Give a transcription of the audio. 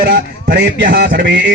పరేభ్యః survey.